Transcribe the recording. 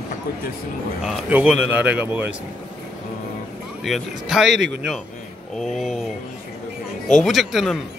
바꿀 때 쓰는 거예요. 아, 요거는 아래가 뭐가 있습니까? 이게 타일이군요. 네. 오. 이런 식으로 되어 있어요. Object는.